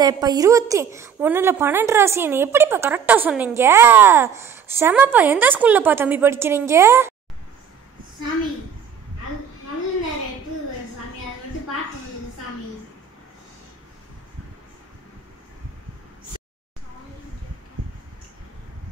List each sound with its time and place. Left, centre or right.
0.0 s a woman's voice: centre